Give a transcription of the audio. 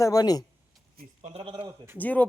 साहेबांनी 15 15 होते. जी.